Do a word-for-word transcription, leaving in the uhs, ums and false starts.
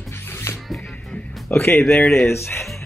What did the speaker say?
Okay, there it is.